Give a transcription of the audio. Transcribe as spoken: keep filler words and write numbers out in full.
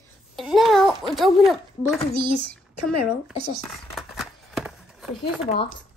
And now, let's open up both of these Camaro S S's. So here's the box.